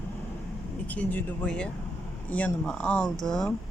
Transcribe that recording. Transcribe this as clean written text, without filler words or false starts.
İkinci dubayı yanıma aldım.